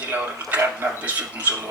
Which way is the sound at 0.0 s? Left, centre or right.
Right.